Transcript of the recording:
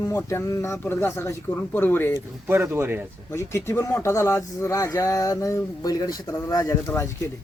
मोठ्यांना परत घासाघाशी करून परत वर यायचं. परत वर यायचं. म्हणजे किती पण मोठा झाला, आज राजानं बैलगाडी क्षेत्रात राजागत राज केले.